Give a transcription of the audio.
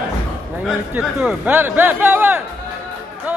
Yengilib ketdi. Ber, ber, ber, ber.